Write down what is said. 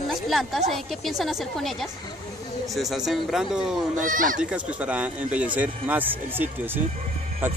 Unas plantas, ¿qué piensan hacer con ellas? Se está sembrando unas planticas pues para embellecer más el sitio, ¿sí? Para